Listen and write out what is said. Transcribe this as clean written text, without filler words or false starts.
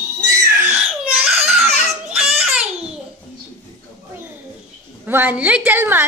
One little.